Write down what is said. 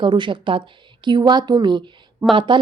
करू शकतात किंवा तुम्ही माता.